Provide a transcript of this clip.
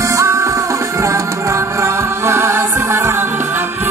รำรำรำมาสิมารำกับ